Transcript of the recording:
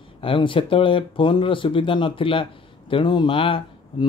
ଏବଂ ସେତେବେଳେ ଫୋନ୍ର ସୁବିଧା ନଥିଲା, ତେଣୁ ମା।